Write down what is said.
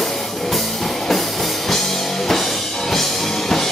(no speech)